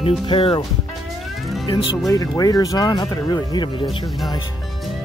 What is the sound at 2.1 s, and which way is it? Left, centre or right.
Speech, centre.